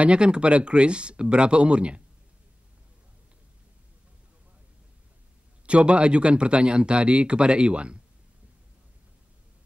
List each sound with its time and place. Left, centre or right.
0.2 s a man's voice: right
5.7 s a man's voice: right